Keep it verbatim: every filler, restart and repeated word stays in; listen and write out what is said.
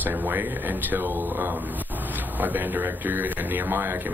Same way until um, my band director and Nehemiah came.